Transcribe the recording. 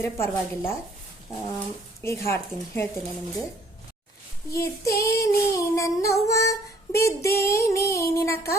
ಪರವಾಗಿಲ್ಲ. ಈಗ ಹಾಡ್ತೀನಿ, ಹೇಳ್ತೇನೆ ನಿಮಗೆ. ಎದ್ದೇನೆ ನನ್ನವ್ವ, ಬಿದ್ದೇನೆ ನಿನ.